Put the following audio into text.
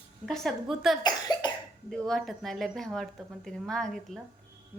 घशात गुतल देऊ वाटत नाही, लय भ्या वाटतं, पण तिने मागितलं.